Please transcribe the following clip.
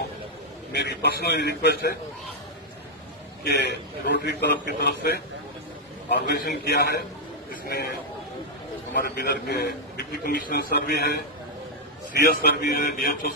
मेरी personal request है कि रोटरी क्लब की तरफ से ऑर्गेनाइजेशन किया है, इसमें हमारे बीदर के deputy commissioner sir भी है, सीएस सर भी है, डीएचओ।